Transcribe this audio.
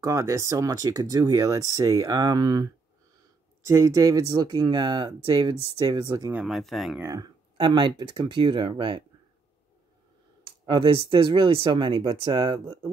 God, there's so much you could do here. Let's see. David's looking at my thing, yeah. At my computer, right. Oh, there's really so many, but